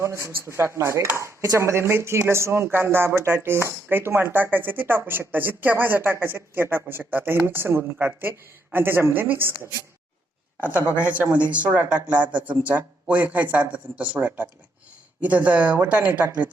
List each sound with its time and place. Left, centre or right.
0.0 s speech: right
1.1 s chopping: right
1.5 s speech: right
10.6 s speech: right